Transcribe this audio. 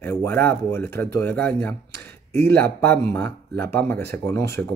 El guarapo, el extracto de caña y la palma que se conoce